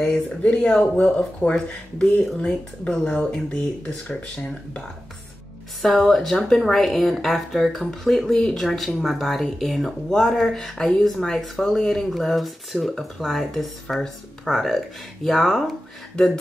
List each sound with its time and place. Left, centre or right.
0.6 s speech: centre
0.9 s speech: left
5.8 s speech: centre